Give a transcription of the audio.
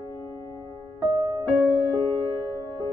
(no speech)